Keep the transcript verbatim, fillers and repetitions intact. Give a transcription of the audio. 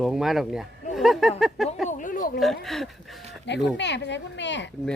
ลงมาดอกเนี่ย ลูกหลงบ่หลงลูกหรือลูกหลงไหนคุณแม่ไปไหนคุณแม่ คุณแม่